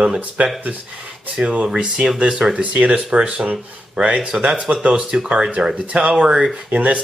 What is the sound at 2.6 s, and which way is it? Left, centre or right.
Speech, right.